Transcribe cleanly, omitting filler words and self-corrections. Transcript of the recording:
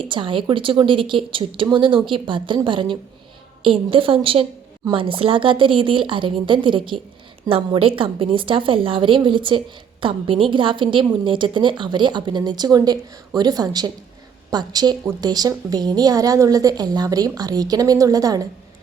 ചായ കുടിച്ചുകൊണ്ടിരിക്കെ ചുറ്റുമൊന്ന് നോക്കി ഭദ്രൻ പറഞ്ഞു. എന്ത് ഫംഗ്ഷൻ? മനസ്സിലാകാത്ത രീതിയിൽ അരവിന്ദൻ തിരക്കി. നമ്മുടെ കമ്പനി സ്റ്റാഫ് എല്ലാവരെയും വിളിച്ച് കമ്പനി ഗ്രാഫിന്റെ മുന്നേറ്റത്തിന് അവരെ അഭിനന്ദിച്ചുകൊണ്ട് ഒരു ഫംഗ്ഷൻ. പക്ഷേ ഉദ്ദേശം വേണി ആരാന്നുള്ളത് എല്ലാവരെയും അറിയിക്കണമെന്നുള്ളതാണ്.